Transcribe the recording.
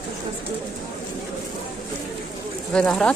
Виноград.